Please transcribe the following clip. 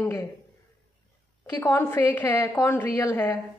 कि कौन फेक है, कौन रियल है।